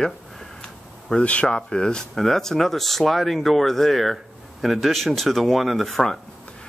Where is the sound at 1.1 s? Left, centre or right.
Centre.